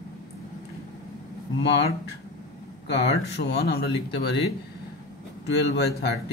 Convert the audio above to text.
Marked card সমান আমরা লিখতে পারি 12/30।